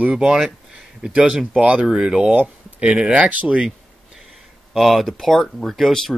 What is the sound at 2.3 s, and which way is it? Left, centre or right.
Speech, right.